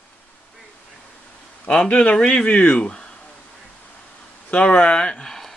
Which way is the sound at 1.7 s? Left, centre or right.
Left.